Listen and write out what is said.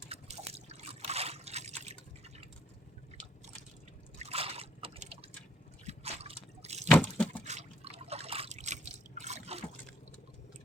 (no speech)